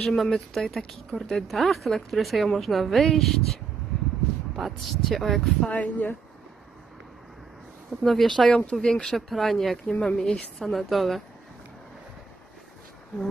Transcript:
Że mamy tutaj taki kurde dach, na który sobie można wyjść. Patrzcie, o jak fajnie. Pewno wieszają tu większe pranie, jak nie ma miejsca na dole.